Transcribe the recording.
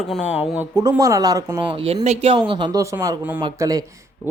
இருக்கணும், அவங்க குடும்பம் நல்லா இருக்கணும், என்றைக்கும் அவங்க சந்தோஷமாக இருக்கணும் மக்களே.